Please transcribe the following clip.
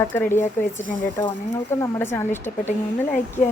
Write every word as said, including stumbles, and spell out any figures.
ഒക്കെ റെഡിയാക്കി വെച്ചിട്ടുണ്ട് കേട്ടോ. നിങ്ങൾക്ക് നമ്മുടെ ചാനൽ ഇഷ്ടപ്പെട്ടെങ്കിൽ ഒന്ന് ലൈക്ക് ചെയ്യാൻ.